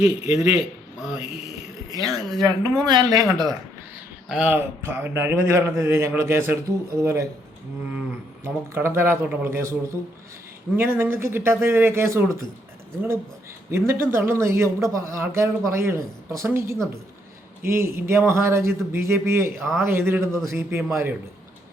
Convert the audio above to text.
എതിരെ 2-3 ചാനൽ ഞാൻ കണ്ടതാണ്. പിന്നെ അഴിമതി ഭരണത്തിനെതിരെ ഞങ്ങൾ കേസെടുത്തു, അതുപോലെ നമുക്ക് കടം തരാത്തതുകൊണ്ട് നമ്മൾ കേസ് കൊടുത്തു. ഇങ്ങനെ നിങ്ങൾക്ക് കിട്ടാത്തതിനെതിരെ കേസ് കൊടുത്ത് നിങ്ങൾ എന്നിട്ടും തള്ളുന്ന ഈ ഇവിടെ ആൾക്കാരോട് പറയുകയാണ്, പ്രസംഗിക്കുന്നുണ്ട്. ഈ ഇന്ത്യ മഹാരാജ്യത്ത് BJPയെ ആകെ എതിരിടുന്നത് CPMമാരെയുണ്ട്.